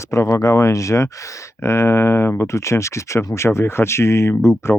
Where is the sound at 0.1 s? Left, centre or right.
Left.